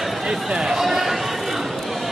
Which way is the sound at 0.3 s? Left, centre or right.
Centre.